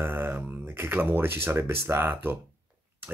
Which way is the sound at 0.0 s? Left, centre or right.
Right.